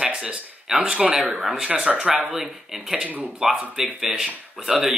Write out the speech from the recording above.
Texas, and I'm just going everywhere. I'm just gonna start traveling and catching lots of big fish with other